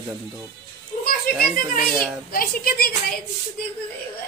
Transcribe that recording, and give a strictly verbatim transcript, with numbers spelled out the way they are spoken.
धंधो। क्या देख रहा है? कैसे क्या देख रहा है? देख।